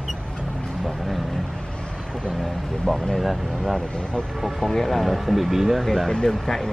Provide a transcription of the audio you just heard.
Bỏ cái này, hốc này, để bỏ cái này ra thì nó ra được cái hốc, có nghĩa là nó không bị bí nữa. Cái đường chạy.